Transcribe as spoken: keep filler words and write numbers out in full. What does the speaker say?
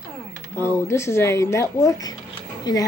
Oh, this is a network, and it